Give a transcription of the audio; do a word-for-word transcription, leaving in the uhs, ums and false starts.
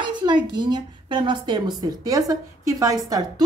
Mais larguinha, para nós termos certeza que vai estar tudo.